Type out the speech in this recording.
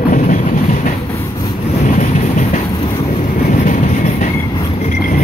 (no speech)